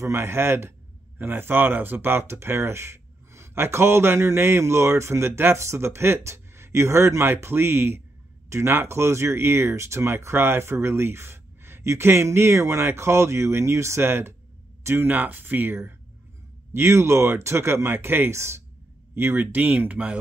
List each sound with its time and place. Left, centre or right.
0.0 s a man's voice: right
10.2 s a man's voice: right
14.8 s a sound: right
15.0 s speech: right
16.7 s a man's voice: right
18.3 s a man's voice: right
19.1 s speech: right